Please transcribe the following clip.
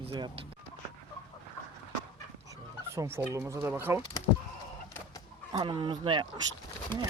Bize yaptık. Şöyle son folluğumuza da bakalım. Hanımımız ne yapmış? Ne